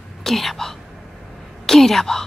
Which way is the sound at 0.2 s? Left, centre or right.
Centre.